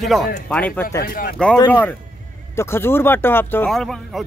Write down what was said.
जिला पानीपत है। गाँव तो खजूर बांटो आप तो।